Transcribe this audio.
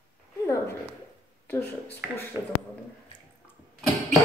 Dobrze, to już spuszczę tą wodę.